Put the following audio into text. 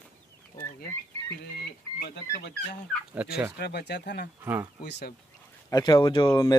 वो हो गया। फिर ये बतख का बच्चा है। अच्छा। जो एक्स्ट्रा बचा था ना, हाँ, वो सब। अच्छा, वो जो मेरे।